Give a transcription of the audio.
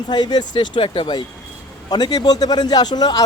ফাইভের শ্রেষ্ঠ একটা বাইক। অনেকেই বলতে পারেন যে আসলে।